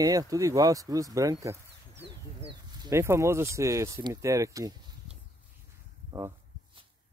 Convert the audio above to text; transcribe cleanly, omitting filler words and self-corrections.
É tudo igual, as cruzes brancas. Bem famoso esse cemitério aqui. Ó.